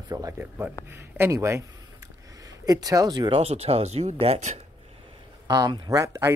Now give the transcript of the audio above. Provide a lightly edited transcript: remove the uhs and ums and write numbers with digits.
Feel like it. But anyway, it also tells you that wrapped